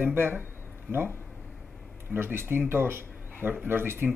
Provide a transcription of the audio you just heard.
Ver, ¿no?, los distintos.